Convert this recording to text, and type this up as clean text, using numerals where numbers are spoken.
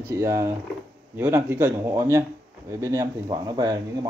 Chị nhớ đăng ký kênh ủng hộ em nhé. Bên em thỉnh thoảng nó về những cái món.